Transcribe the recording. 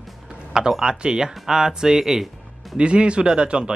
Atau AC ya, ACE. Di sini sudah ada contoh.